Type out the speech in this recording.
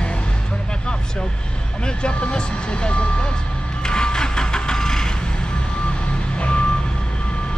And turn it back off. So I'm going to jump in this and show you guys what it does.